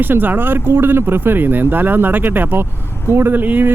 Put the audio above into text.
ആണ് അവർ കൂടുതലും പ്രിഫർ ചെയ്യുന്നത്. എന്തായാലും അത് നടക്കട്ടെ. അപ്പോൾ കൂടുതൽ ഈ